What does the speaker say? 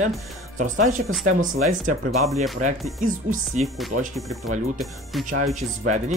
Зростаюча екосистема Celestia приваблює проекти із усіх куточків криптовалюти, включаючи зведення.